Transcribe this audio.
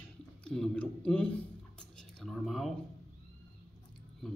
Número 1, fica normal.